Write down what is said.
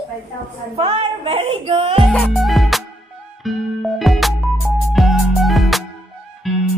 5,000. 4. Very good.